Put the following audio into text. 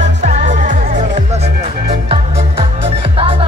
Gel Allah aşkına gel.